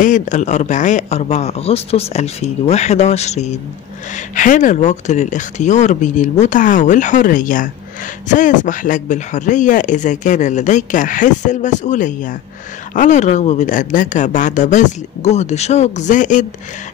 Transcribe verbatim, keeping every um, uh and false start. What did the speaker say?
الأربعاء أربعة أغسطس ألفين وواحد وعشرين. حان الوقت للاختيار بين المتعة والحرية. سيسمح لك بالحرية إذا كان لديك حس المسؤولية، على الرغم من أنك بعد بذل جهد شاق زائد.